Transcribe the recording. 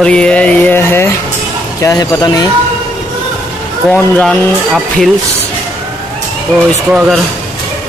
और ये है क्या है पता नहीं, कौन run up hills. तो इसको अगर।